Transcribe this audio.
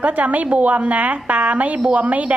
ก็จะไม่บวมนะ ตาไม่บวมไม่แด